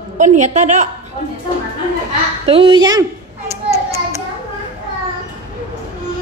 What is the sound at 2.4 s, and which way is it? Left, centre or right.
Speech, centre.